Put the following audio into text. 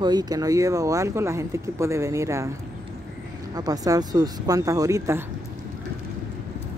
Y que no llueva o algo, la gente aquí puede venir a pasar sus cuantas horitas.